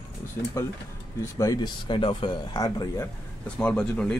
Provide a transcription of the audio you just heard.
Simple, just buy this kind of hair dryer, a small budget only.